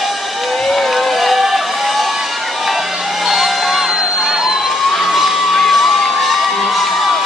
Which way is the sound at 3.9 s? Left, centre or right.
Centre.